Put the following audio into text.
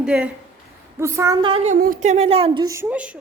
Bu sandalye muhtemelen düşmüş.